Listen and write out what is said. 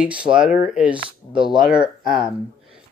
Week's letter is the letter M.